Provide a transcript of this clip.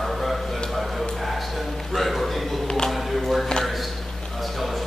Barbara, led by Bill Paxton. Right. For people who want to do ordinary stellar.